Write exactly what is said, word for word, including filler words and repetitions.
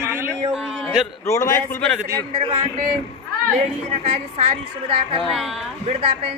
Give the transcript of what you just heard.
जी ने, योगी जी ने road wise पुल पे रख दियो। सिलेंडर बांटे, लेडीज ने कहा सारी सुविधा कर रहे हैं, वृद्धा पेंशन।